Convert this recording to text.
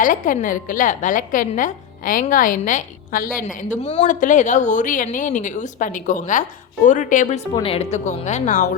விளக்கெண்ணெய் இருக்குல்ல, விளக்கெண்ணெய், தேங்காய் எண்ணெய், நல்லெண்ணெய், இந்த மூணுத்தில் ஏதாவது ஒரு எண்ணெயை நீங்கள் யூஸ் பண்ணிக்கோங்க. ஒரு டேபிள் ஸ்பூன் எடுத்துக்கோங்க. நான்